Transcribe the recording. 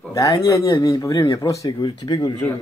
Да не, мне не по времени, я просто тебе говорю, что.